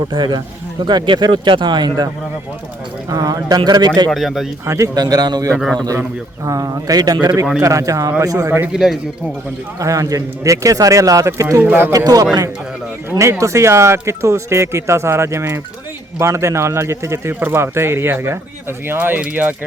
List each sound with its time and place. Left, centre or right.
0.1 s speech: right
3.1 s a man's voice: right
4.1 s speech: centre
4.6 s speech: right
4.9 s a man's voice: right
6.4 s speech: right
7.6 s speech: right
8.7 s speech: centre
9.8 s speech: right
11.6 s speech: right
11.9 s speech: right
13.1 s speech: right